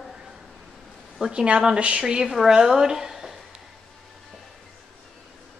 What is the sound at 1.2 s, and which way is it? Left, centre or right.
A woman's voice, centre.